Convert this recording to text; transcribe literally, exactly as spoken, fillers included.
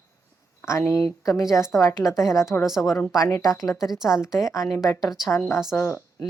आणि कमी जास्त वाटलं तर ह्याला थोडंसं वरून पाणी टाकलं तरी चालते आणि बॅटर छान असं.